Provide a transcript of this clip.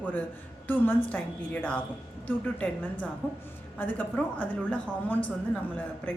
ஒரு 2 months time period ஆகும். 2 to 10 months ஆகும். அதுக்கப்புறம் அதில் உள்ள ஹார்மோன்ஸ் வந்து நம்மளை.